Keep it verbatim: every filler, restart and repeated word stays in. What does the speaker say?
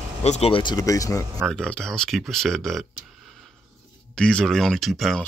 Let's go back to the basement. All right, guys, the housekeeper said that these are the only two panels.